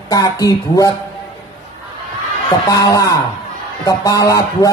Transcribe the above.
Kaki buat kepala, kepala buat.